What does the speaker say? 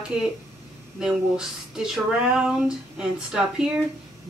Then we'll stitch around and stop here.